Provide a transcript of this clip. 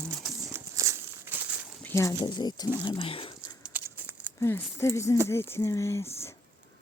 Bir yerde zeytin var bayağı. Burası da bizim zeytinimiz.